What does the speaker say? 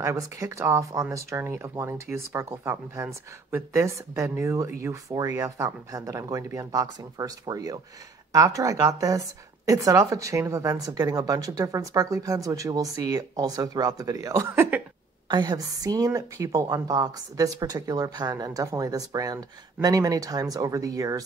I was kicked off on this journey of wanting to use sparkle fountain pens with this Benu Euphoria fountain pen that I'm going to be unboxing first for you. After I got this, it set off a chain of events of getting a bunch of different sparkly pens, which you will see also throughout the video. I have seen people unbox this particular pen and definitely this brand many, many times over the years.